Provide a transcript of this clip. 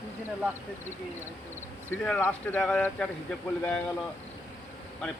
সিজনের লাস্টের দিকে হয়তো। সিজনের লাস্টে দেখা যাচ্ছে একটা হিসেব করলে দেখা গেল মানে।